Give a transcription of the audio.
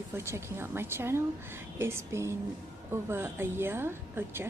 For checking out my channel. It's been over a year or just